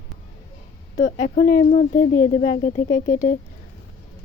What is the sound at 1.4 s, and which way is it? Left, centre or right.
Speech, left.